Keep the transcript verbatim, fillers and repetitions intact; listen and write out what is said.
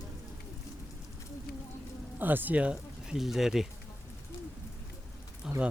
Asya filleri. Alan.